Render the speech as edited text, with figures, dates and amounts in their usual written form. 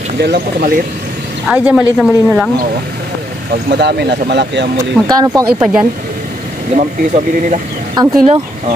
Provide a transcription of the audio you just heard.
Diyan lang po sa maliit. Ay, dyan maliit na mulino lang. Oo. Pag madami, nasa malaki ang mulino. Magkano po ang ipa dyan? 5 piso ang bili nila. Ang kilo? Oo.